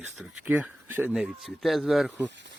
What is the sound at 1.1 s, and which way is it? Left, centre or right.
Speech, centre.